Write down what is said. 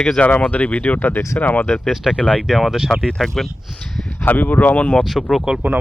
থেকে যারা আমাদের এই ভিডিওটা দেখছেন, আমাদের পেজটাকে লাইক দিয়ে আমাদের সাথেই থাকবেন। হাবিবুর রহমান মৎস্য প্রকল্প।